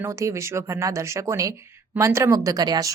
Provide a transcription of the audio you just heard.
વિશ્વભરના દર્શકોને મંત્રમુગ્ધ કર્યા છે.